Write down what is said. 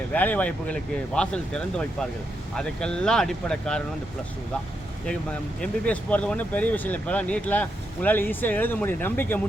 வேலை வாய்ப்புகளுக்கு வாசல் திறந்து வைப்பார்கள். அதுக்கெல்லாம் அடிப்படை காரணம் இந்த +2 தான். எம்பிபிஎஸ் போகிறது ஒன்றும் பெரிய விஷயம் இல்லை. இப்போலாம் நீட்டில் உங்களால் ஈஸியாக எழுத முடியும், நம்பிக்கை.